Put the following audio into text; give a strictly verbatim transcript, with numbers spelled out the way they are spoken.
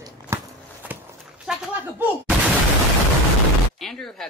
Shakalaka boom! Andrew had.